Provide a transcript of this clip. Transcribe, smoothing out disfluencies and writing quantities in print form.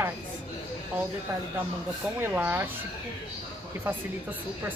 Ó o detalhe da manga com elástico, que facilita super.